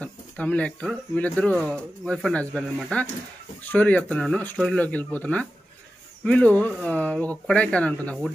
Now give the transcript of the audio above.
తమిళ actor. వీళ్ళిద్దరూ wife and husband అనమాట. Story చెప్తున్నాను, స్టోరీలోకి వెళ్ళిపోతున్నా. వీళ్ళు ఒక కొడైకెనాల్ ఉంటుంది.